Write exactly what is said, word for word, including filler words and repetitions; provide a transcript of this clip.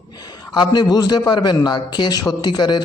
আপনি বুঝতে পারবেন না কে সত্যিকারের।